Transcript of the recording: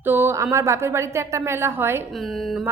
তো আমার বাপের বাড়িতে একটা মেলা হয়।